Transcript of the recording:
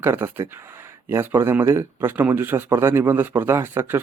करत असते. या स्पर्धेमध्ये प्रश्नमंजुषा स्पर्धा, निबंध स्पर्धा, हस्ताक्षर.